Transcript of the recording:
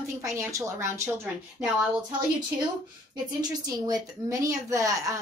Financial around children. Now, I will tell you too, it's interesting with many of the